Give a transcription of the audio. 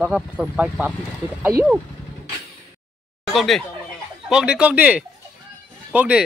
Bike parking ayu. Kok di. Kok di, kok di. Kok di.